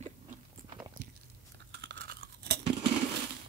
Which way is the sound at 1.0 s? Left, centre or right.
Right.